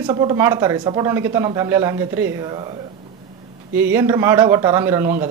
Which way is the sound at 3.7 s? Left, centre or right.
Centre.